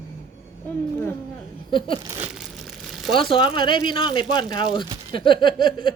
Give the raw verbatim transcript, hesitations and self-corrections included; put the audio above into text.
อืม ปสองเราได้พี่น้องได้ป้อนเขา